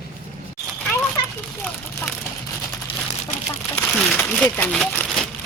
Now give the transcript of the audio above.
दे त्यांना.